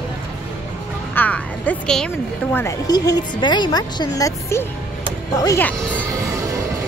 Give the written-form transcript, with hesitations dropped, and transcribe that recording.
This game, the one that he hates very much, and let's see what we get.